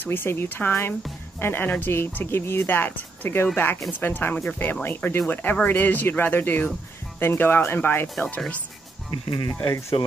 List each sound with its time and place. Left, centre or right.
0.0 s speech: left
9.1 s speech: left
9.7 s speech: left